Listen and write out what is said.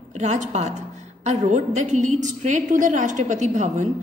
Rajpath, a road that leads straight to the Rashtrapati Bhavan.